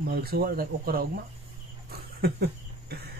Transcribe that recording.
Magsuwa na tag okra ugma.